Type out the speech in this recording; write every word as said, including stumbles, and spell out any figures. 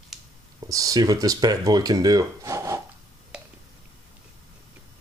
Let's see what this bad boy can do.